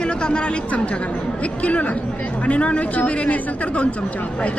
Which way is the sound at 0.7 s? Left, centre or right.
Left.